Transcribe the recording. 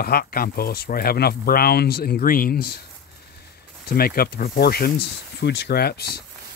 Hot compost where I have enough browns and greens to make up the proportions, food scraps.